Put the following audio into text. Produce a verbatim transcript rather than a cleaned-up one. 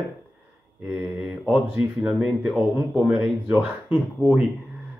E oggi finalmente ho un pomeriggio in cui